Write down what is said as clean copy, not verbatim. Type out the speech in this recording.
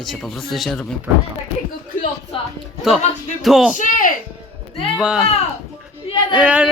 Wiecie, po prostu się robię pranka. Takiego kloca. To, 3, dwa, 1.